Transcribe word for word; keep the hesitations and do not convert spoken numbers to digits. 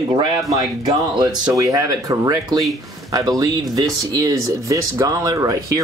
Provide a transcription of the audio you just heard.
Grab my gauntlet so we have it correctly. I believe this is this gauntlet right here.